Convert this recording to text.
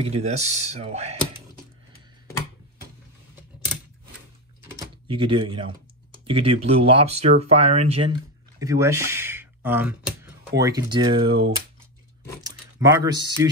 We can do this. So you could do, you know, you could do Blue Lobster Fire Engine if you wish. Or you could do Magura.